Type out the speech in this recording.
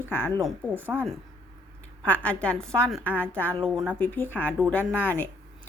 ขาหลวงปู่ฟั่น พระอาจารย์ฟั่นอาจารโลนะพี่พี่ขาดูด้านหน้าเนี่ย